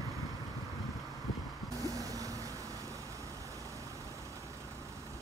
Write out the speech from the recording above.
(no speech)